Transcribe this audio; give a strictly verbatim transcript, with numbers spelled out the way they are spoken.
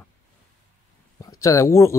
站在乌。